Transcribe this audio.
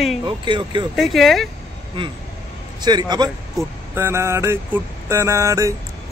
Okay okay okay. ശരി. അപ്പൊ കുട്ടനാട് കുട്ടനാട്.